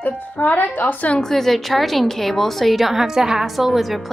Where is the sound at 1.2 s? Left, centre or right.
Centre.